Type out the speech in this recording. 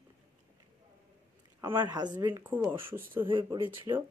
আমার হাজবেন্ড খুব অসুস্থ হয়ে পড়েছিল।